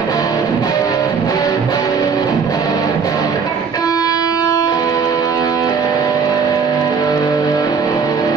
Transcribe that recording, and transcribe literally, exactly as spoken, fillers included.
(no speech)